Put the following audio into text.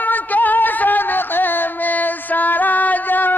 के सदक़े में सारा।